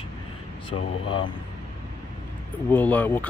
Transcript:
So we'll